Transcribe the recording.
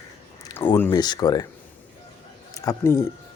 উন্মেষ করে। আপনি।